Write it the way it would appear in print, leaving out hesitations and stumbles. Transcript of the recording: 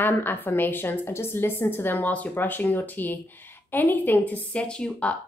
am affirmations and just listen to them whilst you're brushing your teeth. Anything to set you up.